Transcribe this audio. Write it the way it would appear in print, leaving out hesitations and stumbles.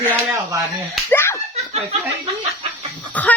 ชื่อแล้วบาดนี้ ไปใช้นี่ ค่อ